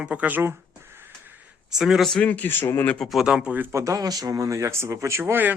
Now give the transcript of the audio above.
Покажу самі рослинки, що у мене по плодам повідпадало, що у мене як себе почуває.